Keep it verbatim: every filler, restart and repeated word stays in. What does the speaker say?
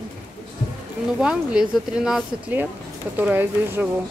Ну, в Англии за тринадцать лет, которые я здесь живу,